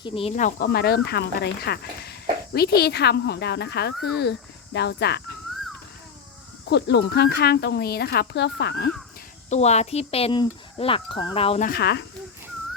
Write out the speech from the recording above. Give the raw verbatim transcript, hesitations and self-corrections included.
ทีนี้เราก็มาเริ่มทำกันเลยค่ะ วิธีทำของเรานะคะก็คือเราจะ ขุดหลุมข้างๆตรงนี้นะคะ เพื่อฝัง ตัวที่เป็นหลักของเรานะคะ